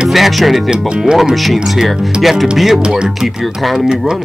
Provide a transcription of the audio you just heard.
Manufacture anything but war machines here. You have to be at war to keep your economy running.